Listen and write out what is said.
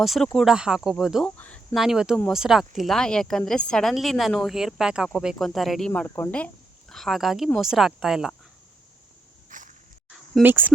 ಮೊಸರು ಕೂಡ ಹಾಕೋಬೋದು. ನಾನಿವತ್ತು ಮೊಸರು ಹಾಕ್ತಿಲ್ಲ, ಯಾಕಂದರೆ ಸಡನ್ಲಿ ನಾನು ಹೇರ್ ಪ್ಯಾಕ್ ಹಾಕೋಬೇಕು ಅಂತ ರೆಡಿ ಮಾಡಿಕೊಂಡೆ, ಹಾಗಾಗಿ ಮೊಸರು ಹಾಕ್ತಾಯಿಲ್ಲ. ಮಿಕ್ಸ್.